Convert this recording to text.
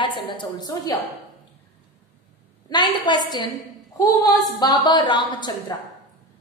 Sentence also here. Ninth question, who was Baba Ramachandra?